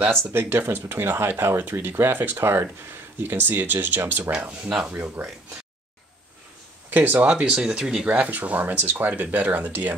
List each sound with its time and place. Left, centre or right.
0.0 s speech: right
4.3 s speech: centre
4.9 s speech: right
6.9 s speech: right; by 7.9 s centre
8.1 s speech: right